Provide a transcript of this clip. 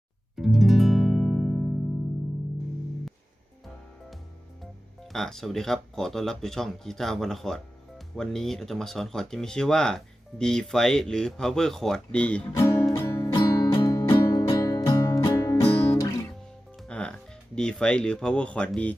สวัสดีครับ ขอต้อนรับสู่ช่องกีตาร์วันละคอร์ด วันนี้เราจะมาสอนคอร์ดที่มีชื่อว่า D5 หรือ Power Chord D D5 หรือ Power Chord D.